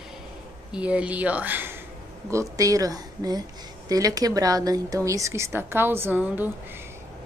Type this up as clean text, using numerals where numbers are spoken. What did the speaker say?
E ali, ó, goteira, né? Telha quebrada. Então isso que está causando.